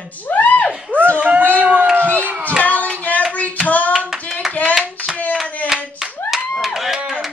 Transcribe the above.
So we will keep telling every Tom, Dick, and Janet.